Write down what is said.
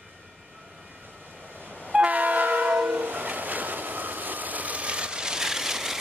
(no speech)